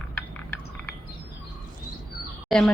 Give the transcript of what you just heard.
Lemon.